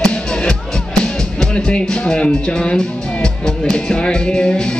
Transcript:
I want to thank John on the guitar here.